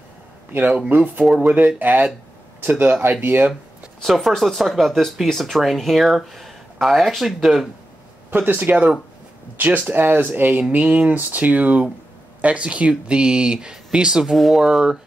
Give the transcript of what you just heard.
You know, move forward with it, add to the idea. So first, let's talk about this piece of terrain here. I actually put this together just as a means to execute the Beasts of War.